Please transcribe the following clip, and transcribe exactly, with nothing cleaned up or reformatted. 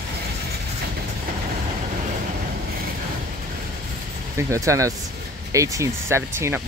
I think that's on us eighteen seventeen up.